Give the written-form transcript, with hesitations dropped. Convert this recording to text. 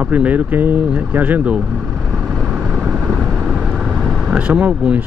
Primeiro quem agendou. Mas chama alguns.